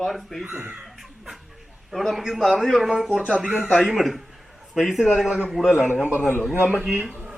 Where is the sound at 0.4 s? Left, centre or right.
Right.